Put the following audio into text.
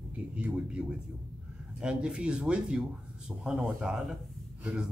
Okay, He will be with you. And if He is with you, subhanahu wa ta'ala, there is